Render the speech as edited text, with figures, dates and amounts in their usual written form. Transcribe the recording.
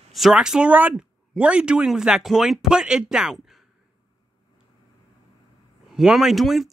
Sir Axlerod, what are you doing with that coin? Put it down. What am I doing?